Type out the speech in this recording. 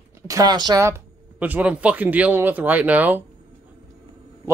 Cash App, which is what I'm fucking dealing with right now.